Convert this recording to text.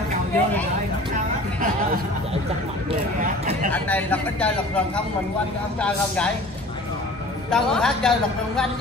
Anh này là có chơi lật rừng không, mình quanh không chơi không vậy? Đâu người khác chơi lật rừng anh.